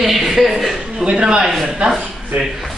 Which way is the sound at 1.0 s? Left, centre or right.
Right.